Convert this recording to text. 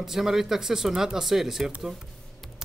Se llama la lista de acceso? NAT ACL, ¿cierto?